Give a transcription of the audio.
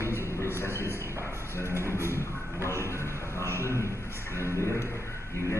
Добрососедских, взаимовыгодных, уважительных отношений с КНДР является.